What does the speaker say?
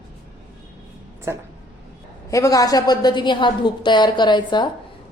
चला, हे बघा, अशा पद्धतीने हा धूप तयार करायचा.